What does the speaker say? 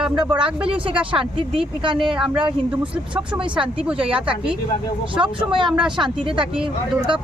আমরা বরাক ভ্যালি হচ্ছে গা শান্তির দ্বীপ। এখানে আমরা হিন্দু মুসলিম সবসময় শান্তি বুঝাইয়া থাকি, সবসময় আমরা শান্তিতে থাকি। দুর্গা।